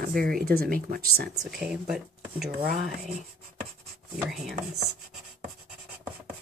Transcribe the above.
It doesn't make much sense, okay? But dry your hands.